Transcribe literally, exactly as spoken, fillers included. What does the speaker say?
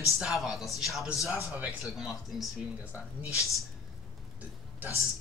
Da war das. Ich habe Serverwechsel gemacht im Stream gestern. Nichts. Das ist.